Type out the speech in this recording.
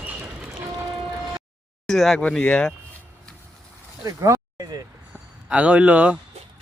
একবার নিয়ে আগে হইলো।